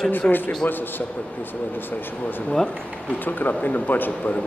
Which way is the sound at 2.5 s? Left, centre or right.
Centre.